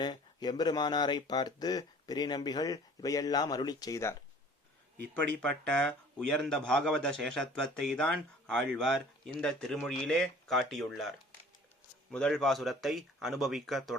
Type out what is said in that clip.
எம்பெருமானாரை பார்த்து பெரிய நம்பிகள் இவையெல்லாம் அருளிச் செய்தார். இப்படிப்பட்ட உயர்ந்த பாகவத சேஷத்துவத்தை தான் ஆழ்வார் இந்த திருமொழியிலே காட்டியுள்ளார். முதல் பாசுரத்தை அனுபவிக்க.